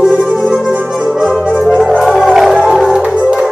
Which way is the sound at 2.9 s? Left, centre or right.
Centre.